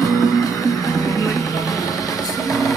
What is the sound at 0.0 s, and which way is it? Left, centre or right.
Music, left.